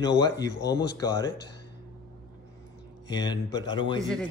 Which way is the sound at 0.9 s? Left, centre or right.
Centre.